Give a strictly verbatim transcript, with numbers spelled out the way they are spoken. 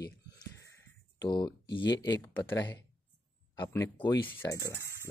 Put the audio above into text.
तो ये एक पतरा है, आपने कोई सी साइड।